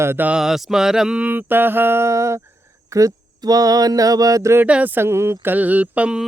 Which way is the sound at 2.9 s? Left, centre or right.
Right.